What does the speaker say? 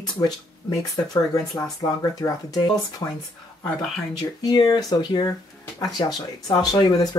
which makes the fragrance last longer throughout the day. Pulse points are behind your ear. So here, actually I'll show you. So I'll show you where this